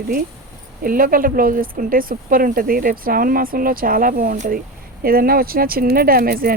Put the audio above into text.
ఇది yellow colour blouse వేసుకుంటే super ఉంటుంది. రేపు శ్రావణ మాసంలో చాలా బాగుంటుంది. ఏదన్నా వచ్చినా చిన్న డ్యామేజ్.